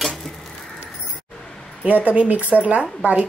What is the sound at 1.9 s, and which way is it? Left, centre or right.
Speech, right.